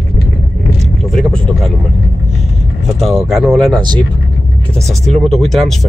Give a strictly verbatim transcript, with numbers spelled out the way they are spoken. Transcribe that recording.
Το βρήκα πώς θα το κάνουμε. Θα τα κάνω όλα ένα zip και θα σας στείλω με το WeTransfer.